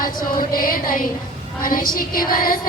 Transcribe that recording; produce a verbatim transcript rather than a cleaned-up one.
చోటేదైనా మనిషికి వరస.